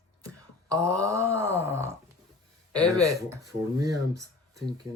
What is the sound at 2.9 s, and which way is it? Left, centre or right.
Speech, centre.